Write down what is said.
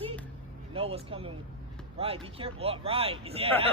Know what's coming. Right, be careful. Right. Yeah.